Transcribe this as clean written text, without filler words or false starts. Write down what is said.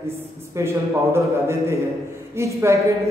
इस special powder का देते हैं। Each packet.